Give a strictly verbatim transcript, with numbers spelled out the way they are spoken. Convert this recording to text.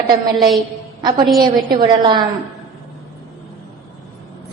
இல்லை, அப்படியே விட்டுவிடலாம்.